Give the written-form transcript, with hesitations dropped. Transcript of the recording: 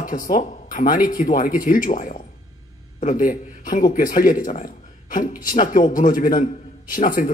막혀서 가만히 기도하는 게 제일 좋아요. 그런데 한국교회 살려야 되잖아요. 신학교 무너지면은 신학생들.